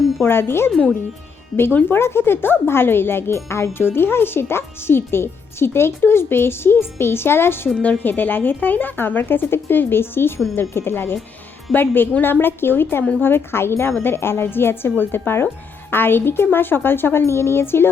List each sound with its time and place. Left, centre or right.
0.3 s speech: left
7.8 s speech: left